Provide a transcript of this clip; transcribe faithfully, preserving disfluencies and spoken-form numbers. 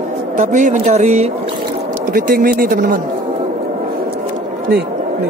Tapi mencari kepiting mini teman-teman. Nih, nih.